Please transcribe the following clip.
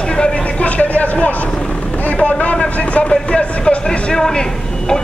Κυβερνητικούς σχεδιασμούς. Η υπονόμευση της απεργίας στις 23 Ιουνίου που